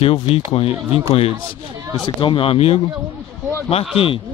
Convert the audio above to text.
Eu vim com eles. Esse aqui é o meu amigo Marquinhos.